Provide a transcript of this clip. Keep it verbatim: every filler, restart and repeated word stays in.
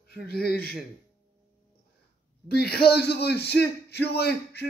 Because of a situation.